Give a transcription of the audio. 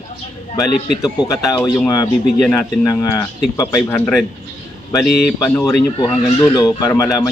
Bali, 7 po katao yung bibigyan natin ng tigpa 500. Bali, panoorin nyo po hanggang dulo para malaman.